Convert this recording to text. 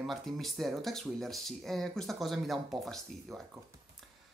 Martin Mystère o Tex Willer sì, e questa cosa mi dà un po' fastidio, ecco.